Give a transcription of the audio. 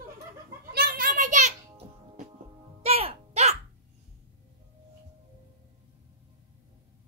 No, not my cat! There, stop!